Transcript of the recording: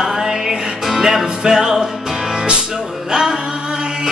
I never felt so alive.